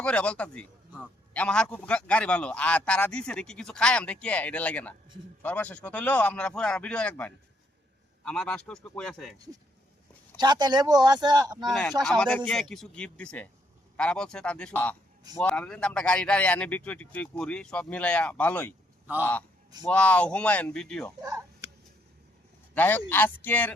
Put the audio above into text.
করে বলতাছি আমার খুব গাড়ি ভালো, আর তারা দিছে দেখি কিছু খায়াম দেখি এটা লাগে না। সর্বশেষ কথা হলো আপনারা পুরো ভিডিও রাখবেন। আমার বাসকো কই আছে? সাথে লেবু আছে আপনার, শুনেন, শসা। আমাদেরকে কিছু গিফট দিছে, তারা বলছে তাদের আমরা গাড়ি টাড়ি আনে বিক্রয় টিক্রয় করি, সব মিলাইয়া ভালোই। Wow, Humayun video. যাই হোক, আজকের।